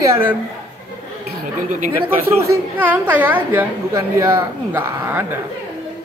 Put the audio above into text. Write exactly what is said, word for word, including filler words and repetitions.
Dan Berarti untuk tingkat rekonstruksi nyantai aja, bukan dia nggak ada.